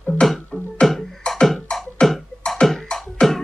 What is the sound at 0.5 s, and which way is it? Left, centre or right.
Beatboxing, centre.